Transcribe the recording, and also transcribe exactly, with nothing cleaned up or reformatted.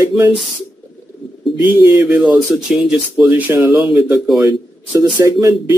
Segments B A will also change its position along with the coil. So the segment B